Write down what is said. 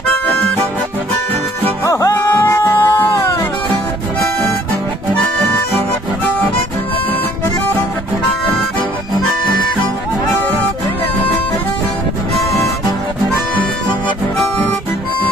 Oh, oh!